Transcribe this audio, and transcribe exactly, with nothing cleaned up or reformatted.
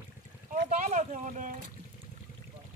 Ơ ta là thế họ.